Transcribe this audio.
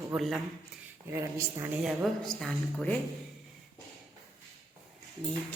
বললাম। এবার আমি স্নানে যাব, স্নান করে মেয়েকে।